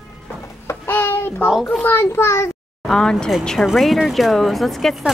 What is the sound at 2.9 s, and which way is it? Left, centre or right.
Speech, centre.